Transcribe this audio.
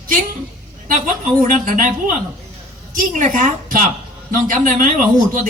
จริง ถ้าขวัญเอางูรัดแต่ได้ผัว จริงเหรอคะ ครับ น้องจำได้ไหมว่างูตัว